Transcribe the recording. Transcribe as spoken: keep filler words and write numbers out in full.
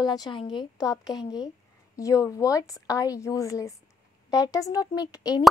बोलना चाहेंगे तो आप कहेंगे your words are useless, that does not make any.